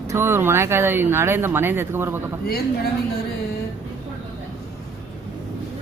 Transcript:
ಥೂ, ಇವ್ರ ಮನೆ ಕಾಯ್ದ ನಾಳೆಯಿಂದ ಮನೆಯಿಂದ ಎತ್ಕೊಂಬರ್ಬೇಕಪ್ಪ. ಏನು ಮೇಡಮ್ ಹಿಂಗಾದ್ರೆ?